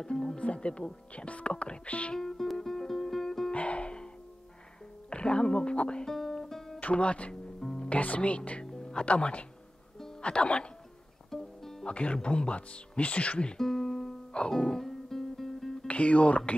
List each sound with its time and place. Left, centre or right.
0.4 s speech: left
2.1 s music: centre
3.5 s music: left
5.1 s speech: left
6.0 s music: centre
6.8 s speech: left
7.6 s music: centre
7.9 s speech: left
8.6 s music: centre
9.0 s speech: left
11.2 s music: centre
11.8 s speech: left
13.6 s music: centre
15.9 s speech: left